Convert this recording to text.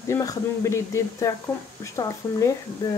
ديما خدموا باليدين تاعكم باش تعرفوا مليح.